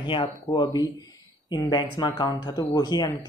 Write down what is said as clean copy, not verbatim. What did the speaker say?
ही आपको अभी इन बैंक्स में अकाउंट था तो वही।